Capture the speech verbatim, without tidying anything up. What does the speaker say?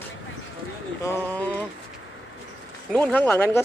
อ๋อ นู่นข้างหลังนั้นก็